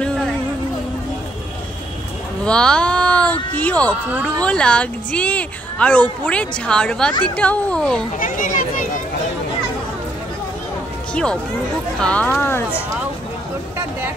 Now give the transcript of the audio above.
Wow, কি অপূর্ব লাগছে। আর ওপরে ঝাড়বাতিটাও কি অপূর্ব কাজ।